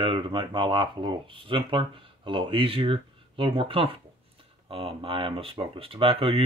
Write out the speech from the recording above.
To make my life a little simpler, a little easier, a little more comfortable. I am a smokeless tobacco